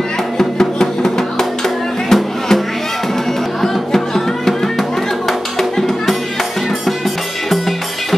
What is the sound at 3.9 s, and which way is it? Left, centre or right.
Music, centre.